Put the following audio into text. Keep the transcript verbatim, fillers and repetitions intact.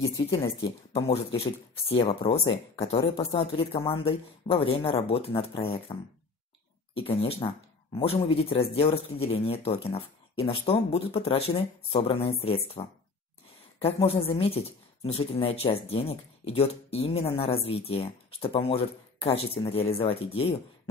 Действительности поможет решить все вопросы, которые поставят перед командой во время работы над проектом. И, конечно, можем увидеть раздел распределения токенов и на что будут потрачены собранные средства. Как можно заметить, внушительная часть денег идет именно на развитие, что поможет качественно реализовать идею.